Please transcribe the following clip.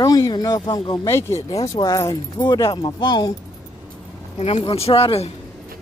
I don't even know if I'm gonna make it. That's why I pulled out my phone, and I'm gonna try to.